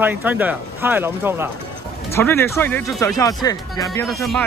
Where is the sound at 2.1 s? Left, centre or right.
Centre.